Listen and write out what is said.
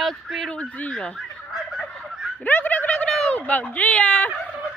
Os piruzinhos, ó. Gru, gru, gru, gru. Bom dia!